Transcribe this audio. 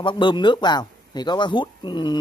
Bác bơm nước vào thì các bác hút.